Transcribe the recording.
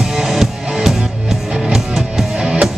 (no speech)